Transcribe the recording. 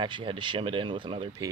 Actually had to shim it in with another piece.